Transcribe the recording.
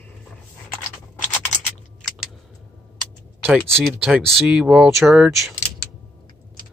Type C to Type C wall charge.